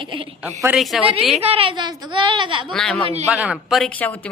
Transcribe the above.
परीक्षा होती. करायचं असतं, कळलं का? नाही, मग बघा ना, परीक्षा होती.